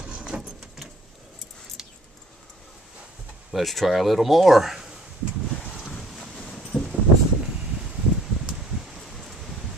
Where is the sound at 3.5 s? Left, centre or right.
Centre.